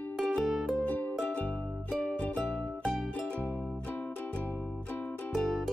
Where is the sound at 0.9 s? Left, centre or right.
Left.